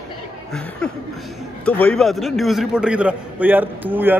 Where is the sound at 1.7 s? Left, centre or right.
Centre.